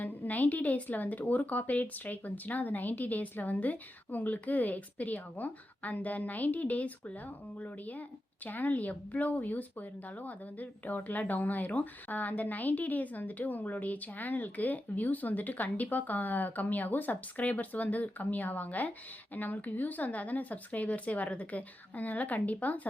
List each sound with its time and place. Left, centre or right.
0.0 s a woman's voice: left